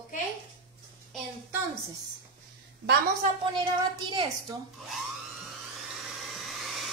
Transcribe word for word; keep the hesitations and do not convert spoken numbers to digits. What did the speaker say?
¿Ok? Entonces, vamos a poner a batir esto.